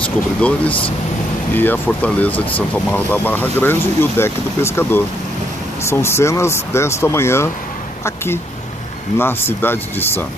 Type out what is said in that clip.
Descobridores e a Fortaleza de Santo Amaro da Barra Grande e o Deck do Pescador. São cenas desta manhã aqui na cidade de Santos.